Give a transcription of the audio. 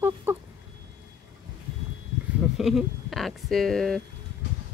꼭꼭. 악수.